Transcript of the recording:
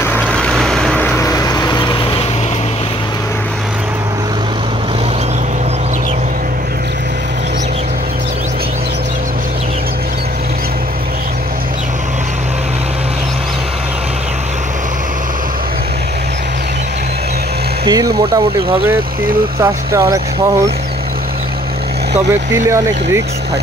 তিল মোটামুটিভাবে তিল চাষটা অনেক সহজ, তবে তিলে অনেক রিস্ক থাকে।